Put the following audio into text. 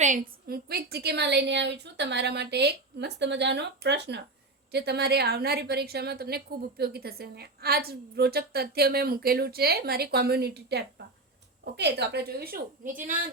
Friends, હું quick જીકેમાં લઈને આવી છું તમારા માટે એક મસ્ત મજાનો પ્રશ્ન, જે તમારે આવનારી પરીક્ષામાં તમને ખૂબ ઉપયોગી થશે અને આ જ રોચક તથ્ય મેં મૂકેલું છે મારી કોમ્યુનિટી ટેબમાં. ઓકે, તો આપણે જોઈશું નીચેના.